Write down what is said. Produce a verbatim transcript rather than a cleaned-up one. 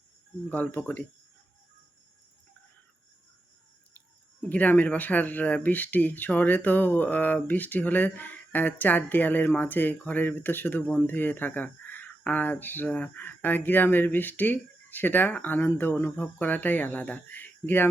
গল্প করি। গ্রামের বাসার বৃষ্টি, শহরে তো বৃষ্টি হলে চার দেয়ালের মাঝে ঘরের ভিতর শুধু বন্দি হয়ে থাকা, আর গ্রামের বৃষ্টি সেটা আনন্দ অনুভব করাটাই আলাদা। গ্রাম।